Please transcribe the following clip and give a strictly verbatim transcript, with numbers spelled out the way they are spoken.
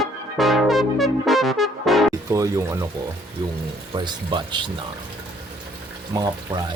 Ito yung ano ko, yung first batch na mga fry.